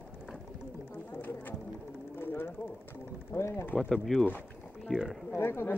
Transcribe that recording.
What a view here.